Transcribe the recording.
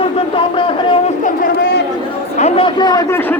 পর্যন্ত আমরা এখানে অবস্থান করবো। আমরা কেউ এদিক।